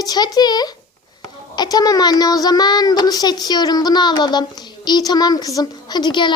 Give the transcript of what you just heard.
Hadi. E tamam anne, o zaman bunu seçiyorum. Bunu alalım. İyi tamam kızım. Hadi gel.